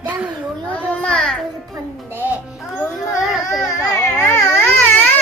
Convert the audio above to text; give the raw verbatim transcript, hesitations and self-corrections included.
나는 요요도 갖고 싶었는데 요요를 그래서.